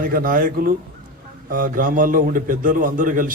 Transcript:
స్థానిక నాయకులు, గ్రామాల్లో ఉండే పెద్దలు అందరూ కలిసి.